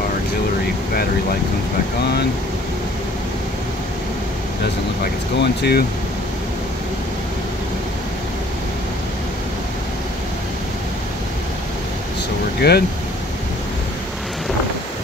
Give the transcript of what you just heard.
Our auxiliary battery light comes back on. Doesn't look like it's going to. So we're good.